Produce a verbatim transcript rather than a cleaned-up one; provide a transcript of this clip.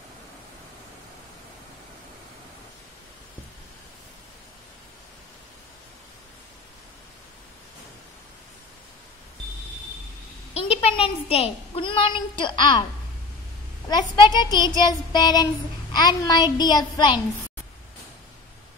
Independence Day. Good morning to all. Respected teachers, parents, and my dear friends.